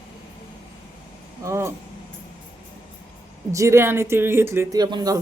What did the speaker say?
जिरे आणि तीळ घेतले, ती आपण घालतो.